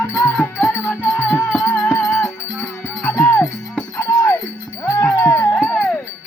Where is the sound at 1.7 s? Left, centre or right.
Left.